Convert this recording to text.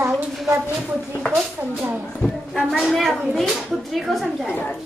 राहुल जी ने अपनी पुत्री को समझाया। अमन ने अपनी पुत्री को समझाया।